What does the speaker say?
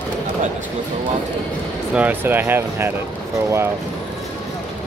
I've had this for a while too. No, I said I haven't had it for a while.